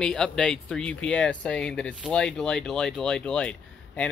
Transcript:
Me updates through UPS saying that it's delayed, delayed, delayed, delayed, delayed. And